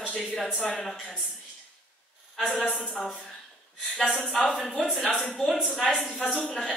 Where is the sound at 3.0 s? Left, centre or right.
Centre.